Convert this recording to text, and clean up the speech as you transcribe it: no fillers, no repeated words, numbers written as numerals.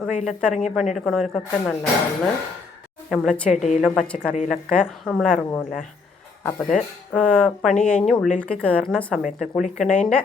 വെയിലത്തിറങ്ങി പണിയെടുക്കണവർക്കൊക്കെ നല്ലതാണ്. നമ്മളെ ചെടിയിലും പച്ചക്കറിയിലൊക്കെ നമ്മൾ ഇറങ്ങൂലേ. അപ്പോൾ അത് പണി കഴിഞ്ഞ് ഉള്ളിലേക്ക് കയറുന്ന സമയത്ത് കുളിക്കണതിന്റെ.